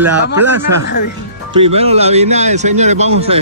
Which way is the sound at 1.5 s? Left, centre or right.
Centre.